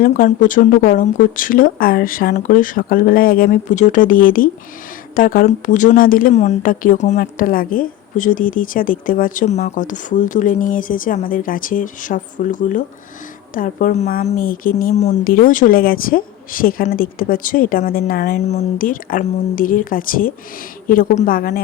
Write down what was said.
কারণ প্রচণ্ড গরম করছিল। আর স্নান করে সকালবেলায় আগে আমি পুজোটা দিয়ে দিই, তার কারণ পুজো না দিলে মনটা কীরকম একটা লাগে। পুজো দিয়ে দিয়েছি। আর দেখতে পাচ্ছ মা কত ফুল তুলে নিয়ে এসেছে আমাদের গাছের সব ফুলগুলো। তারপর মা মেয়েকে নিয়ে মন্দিরেও চলে গেছে। সেখানে দেখতে পাচ্ছ এটা আমাদের নারায়ণ মন্দির। আর মন্দিরের কাছে এরকম বাগানে।